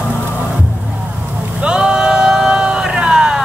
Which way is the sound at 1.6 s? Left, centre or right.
Centre.